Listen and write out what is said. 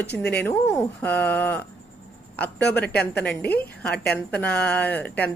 వచ్చింది నేను October 10th అండి. ఆ 10th.